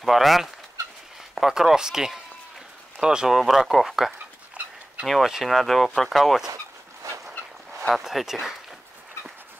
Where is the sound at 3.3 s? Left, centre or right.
Centre.